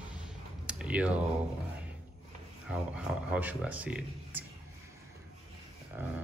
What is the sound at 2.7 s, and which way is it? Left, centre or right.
Speech, centre.